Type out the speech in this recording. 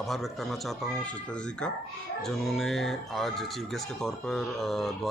आभार व्यक्त करना चाहता हूँ सुचिता जी का, जिन्होंने आज चीफ गेस्ट के तौर पर।